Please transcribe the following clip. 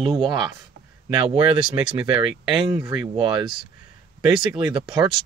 Blew off. Now, where this makes me very angry was basically the parts.